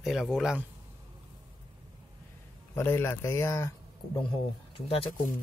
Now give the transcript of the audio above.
Đây là vô lăng. Và đây là cái cụm đồng hồ. Chúng ta sẽ cùng.